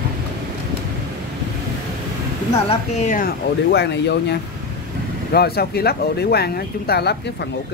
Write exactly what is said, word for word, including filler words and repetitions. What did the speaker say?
Chúng ta lắp cái ổ đĩa quang này vô nha. Rồi sau khi lắp ổ đĩa quang á, chúng ta lắp cái phần ổ.